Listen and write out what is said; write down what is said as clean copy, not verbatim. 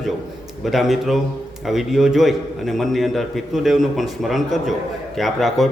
બધા મિત્રો આ વિડીયો જોઈ અને મનની અંદર પિતૃદેવનું પણ સ્મરણ કરજો કે આપણા કોઈ.